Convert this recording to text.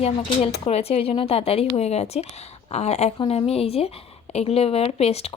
আমাকে হেল্প করেছে, ওই জন্য তাড়াতাড়ি হয়ে গেছে। আর এখন আমি এই যে এগুলো এবার পেস্ট।